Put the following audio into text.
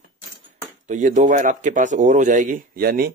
तो ये दो वायर आपके पास और हो जाएगी, यानी।